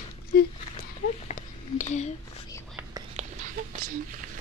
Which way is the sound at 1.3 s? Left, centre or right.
Left.